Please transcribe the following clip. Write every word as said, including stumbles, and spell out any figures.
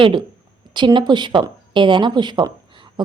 ఏడు, చిన్న పుష్పం, ఏదైనా పుష్పం.